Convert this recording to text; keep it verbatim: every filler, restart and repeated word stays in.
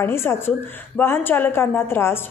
पाणी साचून वाहन चालकांना त्रास.